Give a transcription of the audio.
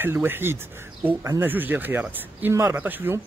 الوحيد، وعندنا جوج ديال الخيارات، اما 14 يوم.